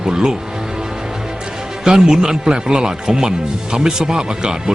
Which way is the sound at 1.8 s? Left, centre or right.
Centre.